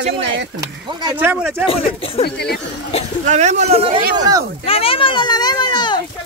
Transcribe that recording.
Echémosle, echémosle. Lavémoslo, lavémoslo. Lavémoslo, lavémoslo.